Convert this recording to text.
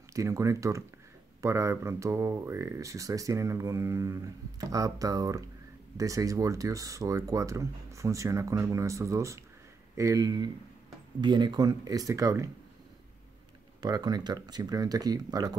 Tiene un conector para de pronto, si ustedes tienen algún adaptador de 6 voltios o de 4, funciona con alguno de estos dos. Él viene con este cable para conectar simplemente aquí a la